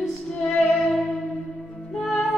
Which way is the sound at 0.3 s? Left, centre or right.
Centre.